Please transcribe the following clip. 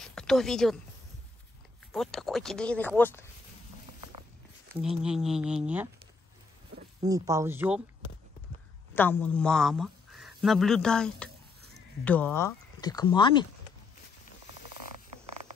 Кто видел вот такой тигриный хвост? Не-не-не-не-не. Не ползем. Там вон мама наблюдает. Да, ты к маме?